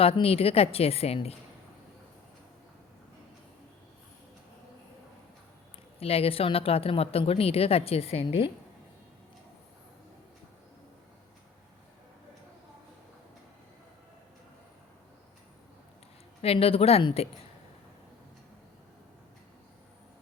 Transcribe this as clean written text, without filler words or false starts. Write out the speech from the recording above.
Cloth నీట్గా cut చేసేయండి. ఇలా ఎగస్ట్రా ఉన్న క్లాత్ని మొత్తం కూడా నీట్గా కట్ చేసేయండి. రెండోది కూడా అంతే.